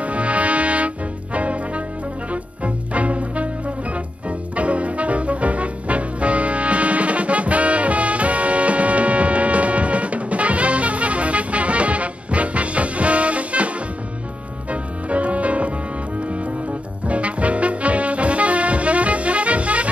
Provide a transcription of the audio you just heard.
(no speech)